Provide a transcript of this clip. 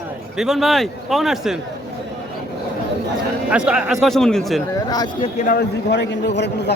রিপন ভাই, কখন আসছেন? আজ কত মন কিনছেন? আজকে কেনা হয়েছে, ঘরে কিনবে, ঘরে কোনো।